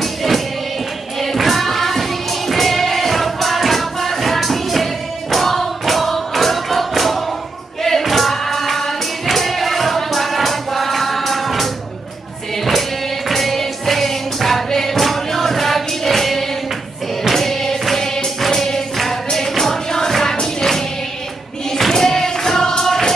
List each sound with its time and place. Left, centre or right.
0.0 s music: centre
13.3 s music: centre